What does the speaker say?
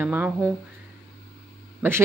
معه.